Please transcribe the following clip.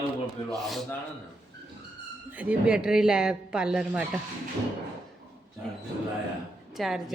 પણ પેલો આવે તાણે ને. હજી બેટરી લાયા પાર્લર માટે. ચાર્જર લાયા. ચાર્જર.